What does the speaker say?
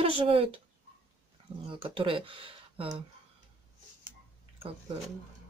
Поддерживают, которые как бы.